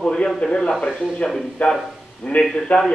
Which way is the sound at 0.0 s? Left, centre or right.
Centre.